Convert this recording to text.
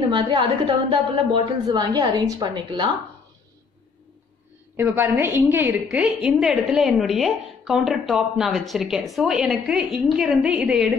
இந்த மாதிரி அதுக்கு தகுந்தாப்புல பாட்டில்ஸ் வாங்கி அரேஞ்ச் பண்ணிக்கலாம். இப்போ பாருங்க, இங்கே இருக்கு. இந்த இடத்துல என்னுடைய கவுண்டர் டாப் நான் வச்சிருக்கேன். ஸோ எனக்கு இங்கிருந்து இதை